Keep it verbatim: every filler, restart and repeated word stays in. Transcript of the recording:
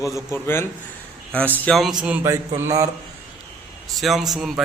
যোগাযোগ করবেন। হ্যাঁ, শ্যাম সুমন বাইক কর্নার, শ্যাম সুমন বাইক।